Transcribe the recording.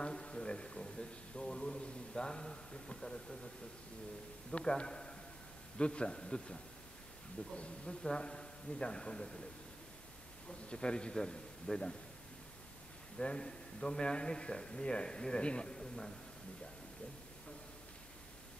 Months Fiorescu. Deci 2 luni Midan, timp în care trebuie să-ți... Duca. Duță, Duță. Duță. Duță Midan, congratulations. Ce felicitări, 2 dan. Then Domea Mirel. 2 months Midan, okay?